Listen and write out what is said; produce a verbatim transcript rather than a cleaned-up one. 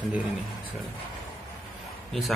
Sendiri nih hasilnya. Ini.